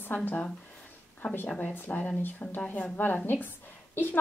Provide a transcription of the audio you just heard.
Interessanter. Habe ich aber jetzt leider nicht, von daher war das nichts. Ich